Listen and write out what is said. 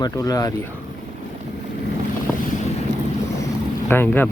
ટોલા આ રહ્યો. કાંઈ.